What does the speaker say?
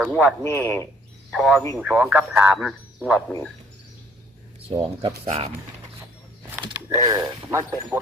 งวดนี้พอวิ่ง2กับ3งวดนี้ 2กับ3 เออ มันเป็นบน